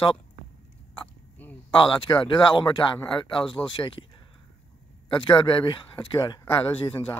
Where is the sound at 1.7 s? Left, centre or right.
Centre.